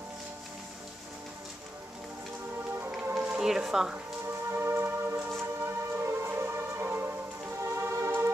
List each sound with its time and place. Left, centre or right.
3.2 s speech: centre
4.5 s music: right
7.7 s music: right